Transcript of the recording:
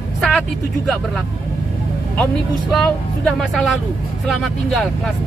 Saat itu juga berlaku. Omnibus Law sudah masa lalu, selamat tinggal kelas.